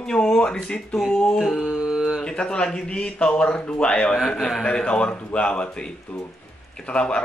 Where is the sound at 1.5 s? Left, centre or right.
Centre.